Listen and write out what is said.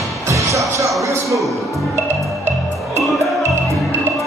Chop, chop, real smooth.